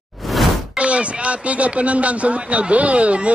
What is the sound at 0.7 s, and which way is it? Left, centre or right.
Speech, right.